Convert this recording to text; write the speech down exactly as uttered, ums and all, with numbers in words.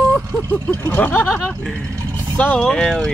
So Hell.